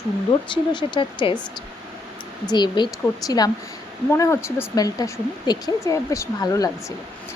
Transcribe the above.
সুন্দর ছিল সেটার টেস্ট যে ওয়েট করছিলাম, মনে হচ্ছিলো স্মেলটা শুনে দেখে যে বেশ ভালো লাগছিল।